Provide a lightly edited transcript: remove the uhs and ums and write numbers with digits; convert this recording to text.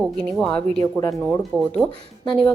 ಹೋಗಿ ನೀವು ಆ ವಿಡಿಯೋ ಕೂಡ ನೋಡ್ಬೋದು. ನಾನಿವಾಗ.